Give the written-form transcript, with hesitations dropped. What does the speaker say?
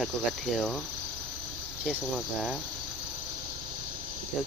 할 것 같아요. 채송화가.